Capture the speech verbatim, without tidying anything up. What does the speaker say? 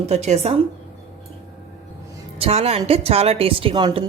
చేసాం. చాలా అంటే చాలా టేస్టీగా ఉంటుంది.